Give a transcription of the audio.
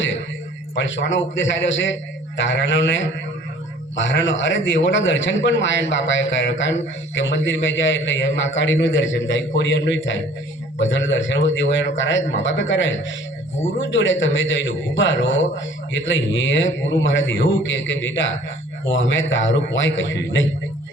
છે. પણ શોનો ઉપદેશ આવ્યો છે? તારાનો ને મારાનો. અરે દેવોના દર્શન પણ માયન બાપાએ કર્યો, કારણ કે મંદિરમાં જાય એટલે એ મહાકાળીનું દર્શન થાય, ખોડિયારનું થાય, બધાના દર્શન દેવો એનો કરાય, મા બાપે કરાય. ગુરુ જોડે તમે જઈને ઊભા રહો એટલે એ ગુરુ મહારાજ એવું કહે કે બેટા, હું અમે તારું કોઈ કશું નહીં.